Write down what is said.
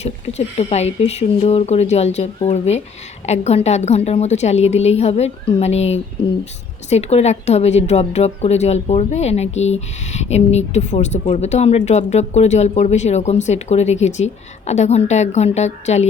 ছোট্ট ছোট্ট পাইপে সুন্দর করে জল জল পড়বে। 1 ঘন্টা আধ ঘন্টার মতো চালিয়ে দিলেই হবে। মানে সেট করে রাখতে হবে যে ড্রপ ড্রপ করে জল পড়বে নাকি এমনি একটু ফোর্সে পড়বে। তো আমরা ড্রপ ড্রপ করে জল পড়বে সেরকম সেট করে রেখেছি। আধা ঘন্টা 1 ঘন্টা চালিয়ে।